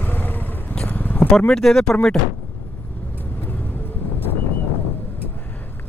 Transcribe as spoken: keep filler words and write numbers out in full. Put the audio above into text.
Permit they they, permit.